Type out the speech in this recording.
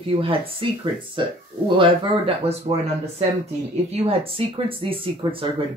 You had secrets, whoever that was born on the 17th, if you had secrets, these secrets are going to